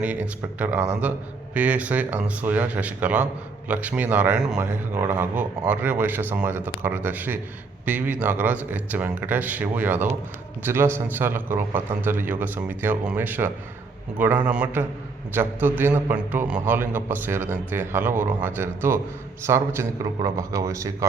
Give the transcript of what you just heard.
Inspector Anand, PSI Anasuya Shashikala, Lakshminarayan, Mahesh Gowda ಹಾಗೂ ಆರ್ಯವೈಶ್ಯ ಸಮಾಜದ ಕಾರ್ಯದರ್ಶಿ PV Nagaraj, H Venkatesh, Shivu Yadav, ಜಿಲ್ಲಾ ಸಂಚಾಲಕರು ಪತಂಜಲಿ ಯೋಗ ಸಮಿತಿಯ ಉಮೇಶ್ ಗೋಡಾಣಮಠ, ಜಪ್ತುದ್ದೀನ್ ಪಂಟು, ಮಹಾಲಿಂಗಪ್ಪ ಸೇರಿದಂತೆ ಹಲವರು ಹಾಜರಿದ್ದು, ಸಾರ್ವಜನಿಕರು ಕೂಡ ಭಾಗವಹಿಸಿ.